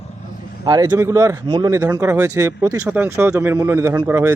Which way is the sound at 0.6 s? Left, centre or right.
Right.